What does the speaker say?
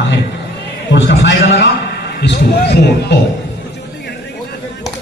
है और उसका फायदा लगा इसको 4-0।